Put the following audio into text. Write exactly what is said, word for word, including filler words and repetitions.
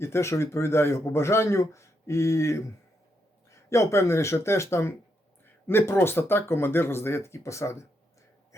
І те, що відповідає його побажанню. І я впевнений, що теж там не просто так командир роздає такі посади.